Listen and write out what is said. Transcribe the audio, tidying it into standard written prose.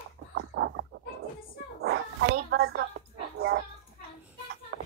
Back to the snow. I need Roblox Studio.